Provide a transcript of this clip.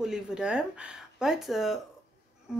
Փուլի վրա եմ, բայց։